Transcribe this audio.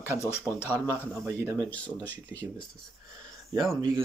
Man kann es auch spontan machen, aber jeder Mensch ist unterschiedlich, ihr wisst es. Ja, und wie